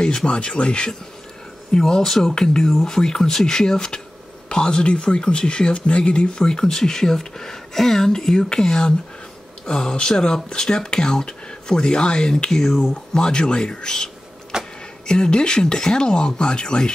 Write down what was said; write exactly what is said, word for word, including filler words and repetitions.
Phase modulation. You also can do frequency shift, positive frequency shift, negative frequency shift, and you can uh, set up the step count for the I and Q modulators. In addition to analog modulation,